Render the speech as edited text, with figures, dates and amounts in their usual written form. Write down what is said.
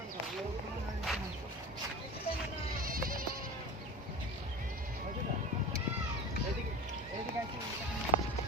এদিকে।